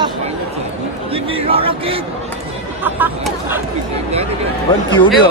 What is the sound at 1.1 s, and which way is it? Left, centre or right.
Speech, centre.